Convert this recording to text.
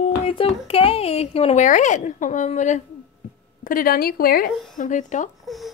It's okay. You want to wear it? Want Mama to put it on you? You can wear it? Want to play with the doll?